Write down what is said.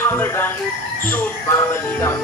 Other than Sue Barbalida.